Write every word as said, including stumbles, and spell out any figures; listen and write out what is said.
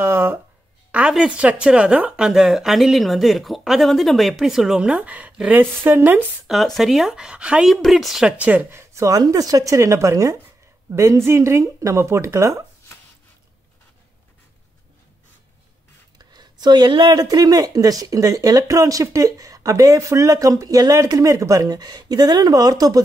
Average ஸ்ட்ரக்சராக தான் அந்த aniline வந்து இருக்கும். அதை வந்து நம்ம எப்படி சொல்லுவோம்னா ரெசனன்ஸ், சரியா, hybrid structure. So அந்த ஸ்ட்ரக்சர் என்ன பாருங்கள், பென்சீன் ரிங் நம்ம போட்டுக்கலாம். ஸோ எல்லா இடத்துலையுமே இந்த இந்த எலக்ட்ரான் ஷிஃப்ட்டு அப்படியே ஃபுல்லாக கம் எல்லா இடத்துலையுமே இருக்குது பாருங்கள். இதெல்லாம் நம்ம ஆர்த்தோ.